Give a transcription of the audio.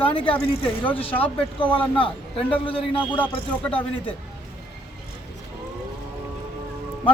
దానికి అవినీతే. ఈరోజు షాప్ పెట్టుకోవాలన్నా టెండర్లు జరిగినా కూడా ప్రతి ఒక్కటి అవినీతే.